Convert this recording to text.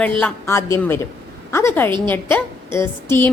വെള്ളം ആദ്യം വരും. അത് കഴിഞ്ഞിട്ട് സ്റ്റീം.